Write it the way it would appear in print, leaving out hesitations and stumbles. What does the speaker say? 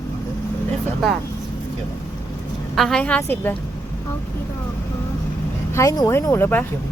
20 บาท อ่ะให้50เลย เอากี่ดอกคะ ให้หนูให้หนูเลยปะ